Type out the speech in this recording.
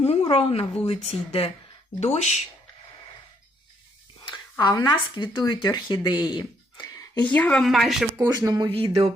Похмуро, на вулиці йде дощ, а у нас квітують орхідеї. Я вам майже в кожному відео